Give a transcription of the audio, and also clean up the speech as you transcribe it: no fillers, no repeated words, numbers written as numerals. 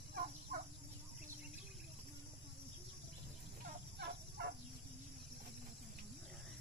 (no speech)